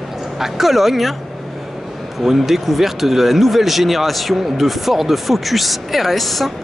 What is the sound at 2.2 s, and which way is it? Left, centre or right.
Speech, centre.